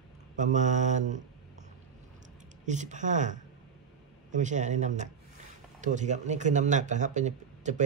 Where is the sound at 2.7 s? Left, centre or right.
Right.